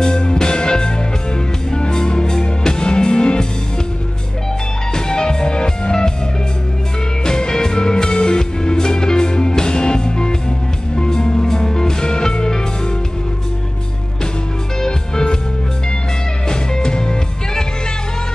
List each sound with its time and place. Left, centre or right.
0.0 s music: left
4.9 s music: left
7.2 s music: left
14.8 s music: left
16.4 s music: left